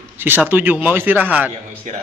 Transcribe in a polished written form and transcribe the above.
Sisa 7, mau istirahat? Iya, mau istirahat.